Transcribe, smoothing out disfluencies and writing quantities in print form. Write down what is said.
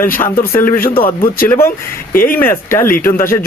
শান্তর সেলিব্রেশন তো অদ্ভুত ছিল। এবং এই ম্যাচটা লিটন দাসের।